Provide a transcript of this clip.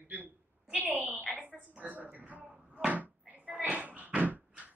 Sini, Adista sini. Adista naik sini.